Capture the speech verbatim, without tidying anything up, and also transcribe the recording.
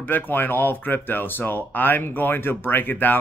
Bitcoin, all of crypto. So I'm going to break it down.